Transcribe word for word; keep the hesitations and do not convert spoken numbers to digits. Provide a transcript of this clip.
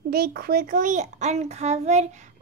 They quickly uncovered.